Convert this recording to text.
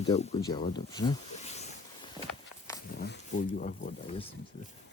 Mydełko działa dobrze. No, w półwiłach woda jest, widzę.